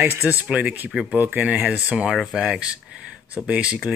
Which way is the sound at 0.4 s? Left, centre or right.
Centre.